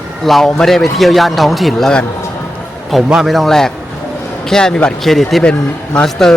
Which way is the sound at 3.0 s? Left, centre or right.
Centre.